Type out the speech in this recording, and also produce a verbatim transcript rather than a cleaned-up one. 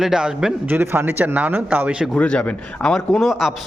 আসবেন, যদি ফার্নিচার না নেন তাও এসে ঘুরে যাবেন। আমার কোনো আফসোস।